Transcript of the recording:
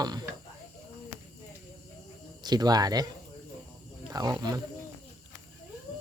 คิดว่าเด้ ผ้าอ้อมมัน